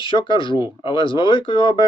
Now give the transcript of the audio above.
Що кажу, але з великою.